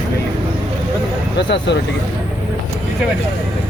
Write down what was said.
Prasad sir ಒಟ್ಟಿಗೆ.